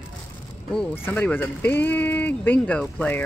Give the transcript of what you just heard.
Ooh, somebody was a big bingo player.